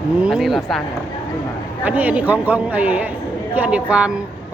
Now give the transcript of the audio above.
อันนี้เราสร้างขึ้นมา อันนี้ของไอ้ที่อันนี้ความ